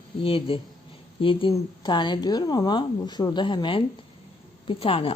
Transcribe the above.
7. 7 tane diyorum ama bu şurada hemen bir tane.